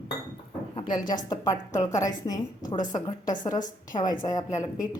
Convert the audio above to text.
आपल्याला जास्त पातळ करायचं नाही, थोडंसं घट्टसरच ठेवायचं आहे आपल्याला पीठ.